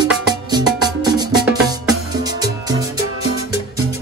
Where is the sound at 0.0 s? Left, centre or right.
Centre.